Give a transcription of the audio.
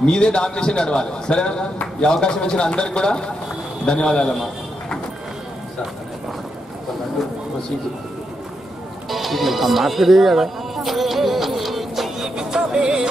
మీదే డామినేషన్ నడవాలి, సరేనా? ఈ అవకాశం ఇచ్చిన అందరికి కూడా ధన్యవాదాలమ్మా. మాస్క్ కదా.